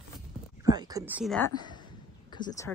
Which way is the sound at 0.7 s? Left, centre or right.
Centre.